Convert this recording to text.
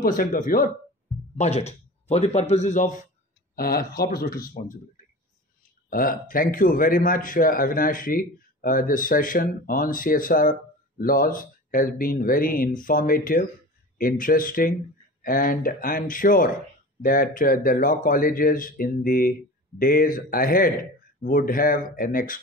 2% of your budget for the purposes of corporate social responsibility. Thank you very much, Avinash. This session on CSR laws has been very informative, interesting, and I'm sure that the law colleges in the days ahead would have an